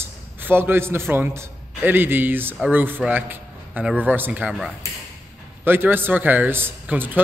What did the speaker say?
Fog lights in the front, LEDs, a roof rack and a reversing camera. Like the rest of our cars, it comes with